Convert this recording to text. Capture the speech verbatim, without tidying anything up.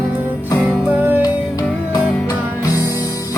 ที่ไม่เหลือใคร